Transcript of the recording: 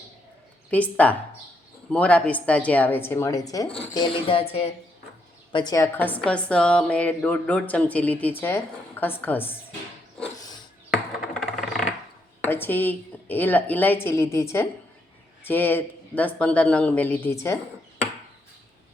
પિસ્તા, મોરા પિસ્તા જે આવે છે, મળે છે, તે લીધા છે. પછી આ ખસખસ મેં દોઢ દોઢ ચમચી લીધી છે ખસખસ. પછી ઇલાયચી લીધી છે, જે 10-15 નંગ મેં લીધી છે.